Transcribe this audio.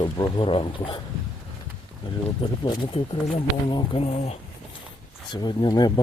Доброго ранку. Любі передплатники україномовного каналу. Сьогодні небо.